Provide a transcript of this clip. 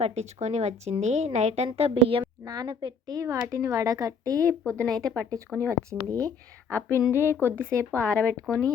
పట్టించుకొని వచ్చింది. నైట్ అంతా బియ్యం నానబెట్టి వాటిని వడకట్టి పొద్దునైతే పట్టించుకొని వచ్చింది. ఆ పిండి కొద్దిసేపు ఆరబెట్టుకొని.